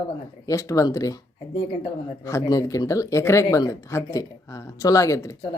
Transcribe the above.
ಬಂದೈತ್ರಿ. ಎಷ್ಟು ಬಂತ್ರಿ? 15 quintal ಬಂದೈತ್ರಿ. 15 quintal ಎಕರೆಗೆ ಬಂದೈತಿ ಹತ್ತಿ. ಹಾಂ, ಚಲೋ ಆಗೈತ್ರಿ. ಚಲೋ.